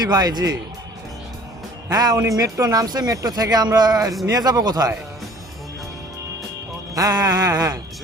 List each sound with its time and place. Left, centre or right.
0.0 s music: right
1.9 s music: right
2.2 s speech: right
4.3 s music: right
6.9 s music: right